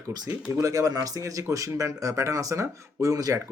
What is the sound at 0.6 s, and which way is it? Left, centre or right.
Speech, right.